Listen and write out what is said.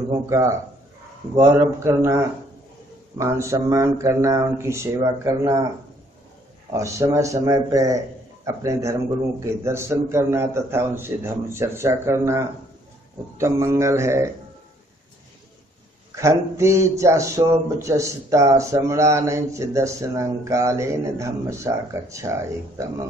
बुजुर्गों का गौरव करना, मान सम्मान करना, उनकी सेवा करना और समय समय पे अपने धर्मगुरुओं के दर्शन करना तथा उनसे धर्म चर्चा करना उत्तम मंगल है। खंती च शोभ चसता समणानं च दर्शनं कालेन धम्म साकच्छा एकदम।